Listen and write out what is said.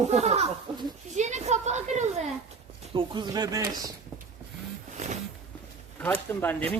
Şişenin kapağı kırıldı. 9 ve 5. Kaçtım ben demin?